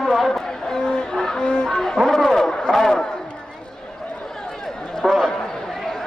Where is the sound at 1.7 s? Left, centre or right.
Centre.